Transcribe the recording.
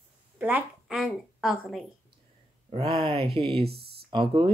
Black and ugly. Right, he is ugly.